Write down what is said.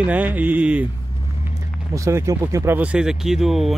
Né? E mostrando aqui um pouquinho para vocês aqui do